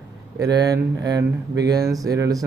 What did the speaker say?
Irene and begins a relationship.